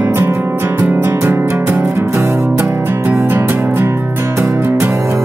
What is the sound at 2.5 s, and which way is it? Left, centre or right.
Music, right.